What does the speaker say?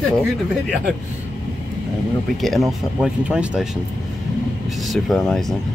In the video. And we'll be getting off at Woking train station, which is super amazing.